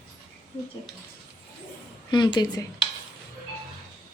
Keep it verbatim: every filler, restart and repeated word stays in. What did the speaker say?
हम्म, तेच आहे.